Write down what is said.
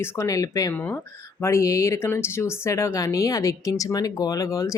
తీసుకొని వెళ్ళిపోయాము. వాడు ఏ ఇరక నుంచి చూస్తాడో కానీ అది ఎక్కించమని గోల గోల.